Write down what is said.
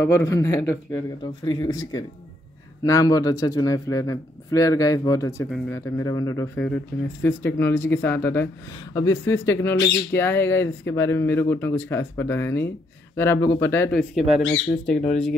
Topper बनना है तो फ्लेयर का टॉपर यूज करें। नाम बहुत अच्छा चुना है फ्लेयर ने। फ्लेयर गाइस बहुत अच्छे पेन बनाता है, मेरा one of the favourite pen है। स्विस टेक्नोलॉजी के साथ आता है। अब ये स्विस टेक्नोलॉजी क्या है गाइस, इसके बारे में मेरे को उतना कुछ खास पता है नहीं। अगर आप लोगों को पता है तो इसके बारे में, स्विस टेक्नोलॉजी के।